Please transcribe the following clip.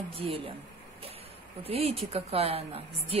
Деле. Вот видите, какая она с